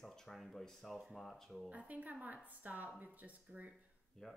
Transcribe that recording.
Self-training by yourself much, or? I think I might start with just group. Yeah.